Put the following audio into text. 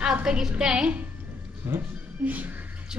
आपका गिफ्ट कहाँ है?